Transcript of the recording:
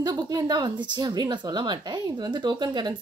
இந்த புக்லேருந்து தான் வந்துச்சு அப்படின்னு நான் சொல்ல மாட்டேன். இது வந்து டோக்கன் கரன்சி.